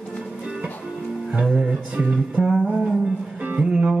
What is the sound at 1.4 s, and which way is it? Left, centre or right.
Music, centre.